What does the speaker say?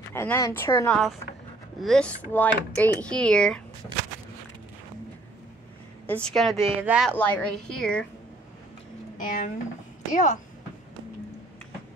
And then turn off this light right here. It's gonna be that light right here. And yeah.